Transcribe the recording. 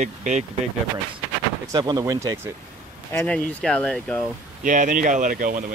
Big, big, big difference. Except when the wind takes it. And then you just got to let it go. Yeah, then you got to let it go when the wind.